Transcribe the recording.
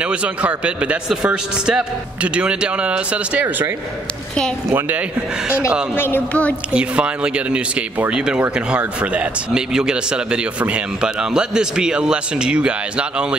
I know it's on carpet, but that's the first step to doing it down a set of stairs, right? Okay. One day. And I get my new board. You finally get a new skateboard. You've been working hard for that. Maybe you'll get a setup video from him, but let this be a lesson to you guys, not only